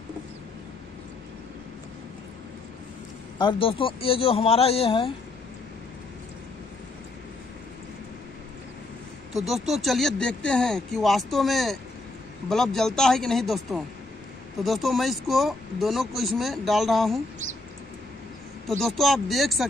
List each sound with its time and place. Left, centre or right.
3.3 s a man's voice: left
9.5 s speech: centre
18.7 s speech: centre